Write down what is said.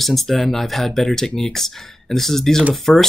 Since then, I've had better techniques, and these are the first